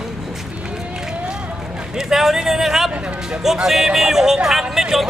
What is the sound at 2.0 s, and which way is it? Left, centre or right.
Speech, centre.